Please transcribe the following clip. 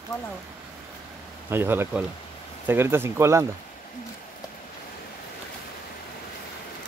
Cola. No llevó la cola. O sea que ahorita sin cola anda.